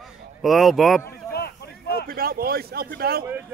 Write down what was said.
Well, Bob. Help him out, boys. Help him out.